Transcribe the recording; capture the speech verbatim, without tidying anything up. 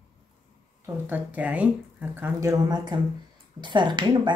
الطورطه تاعي هكا نديرهم هكا متفارقين وبعد.